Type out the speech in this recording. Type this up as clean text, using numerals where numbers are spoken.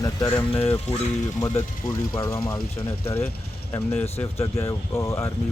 અત્યારે એમને પૂરી મદદ પૂરી પાડવામાં આવી છે અને અત્યારે એમને સેફ જગ્યાએ આર્મી.